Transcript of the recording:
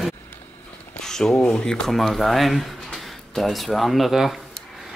So, hier kommen wir rein. Da ist wer anderer.